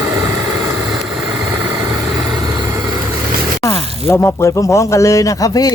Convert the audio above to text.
เรามาเปิดพร้อมๆกันเลยนะครับพี่